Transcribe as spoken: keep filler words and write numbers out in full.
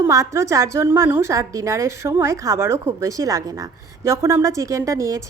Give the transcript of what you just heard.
মাত্র চারজন মানুষ, আর ডিনারের সময় খাবারও খুব বেশি লাগে না। যখন আমরা চিকেনটা নিয়েছি।